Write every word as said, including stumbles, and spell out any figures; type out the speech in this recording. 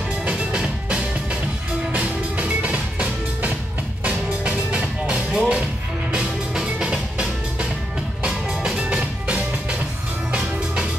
En jaune.